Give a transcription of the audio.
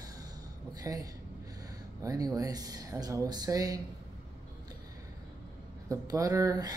Okay. Well, anyways, as I was saying, the butter.